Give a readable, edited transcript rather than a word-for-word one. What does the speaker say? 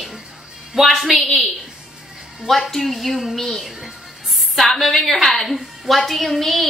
Watch me eat. What do you mean? Stop moving your head. What do you mean?